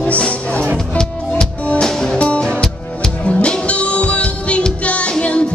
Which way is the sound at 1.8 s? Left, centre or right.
Centre.